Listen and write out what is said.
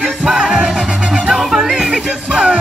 Just watch. Don't believe me, just watch.